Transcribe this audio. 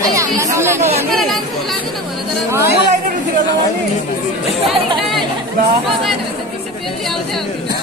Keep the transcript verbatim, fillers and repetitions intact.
मलाई।